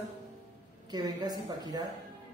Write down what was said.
Que venga a Zipaquirá.